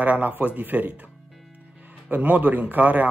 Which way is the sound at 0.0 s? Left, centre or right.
Right.